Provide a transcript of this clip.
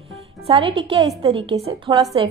सारी टिक्कियाँ इस तरीके से थोड़ा